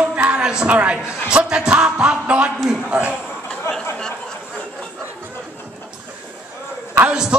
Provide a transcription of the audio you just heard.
All right. Put the top up, Norton. All right. I was